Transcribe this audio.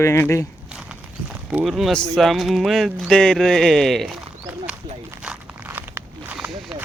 भेंडी पूर्ण समुद्र.